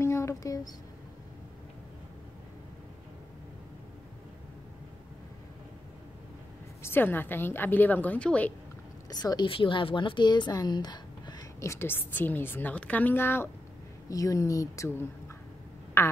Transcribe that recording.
Out of this. Still nothing. I believe I'm going to wait. So if you have one of these and if the steam is not coming out, you need to